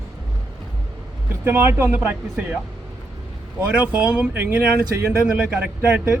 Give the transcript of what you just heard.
കൃത്യമായിട്ട് വന്ന് പ്രാക്ടീസ് ചെയ്യുക. ഓരോ ഫോമും എങ്ങനെയാണ് ചെയ്യേണ്ടതെന്നുള്ളത് കറക്റ്റായിട്ട്.